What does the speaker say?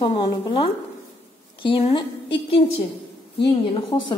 Tomoni bilan kiyimni ikkinchi yengini hosil.